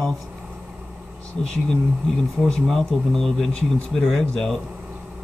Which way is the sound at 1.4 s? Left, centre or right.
Centre.